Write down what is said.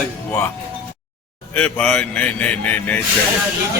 વાહ. એ ભાઈ, નહીં નહીં નહીં નહીં.